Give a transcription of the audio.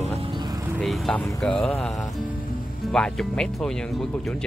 Thì tầm cỡ vài chục mét thôi nha quý cô chú anh chị.